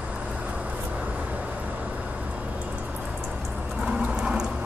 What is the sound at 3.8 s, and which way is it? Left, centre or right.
Ratchet, centre.